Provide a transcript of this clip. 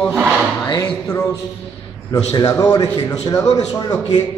Los maestros, los celadores, que los celadores son los que